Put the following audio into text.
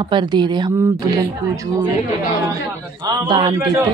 पर दे रहे हम दुल्हन को जो दान देते।